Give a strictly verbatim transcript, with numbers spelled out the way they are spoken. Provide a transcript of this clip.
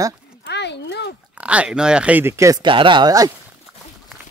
Ay, no. Ay, no, ya Heidi, qué descarado. Ay.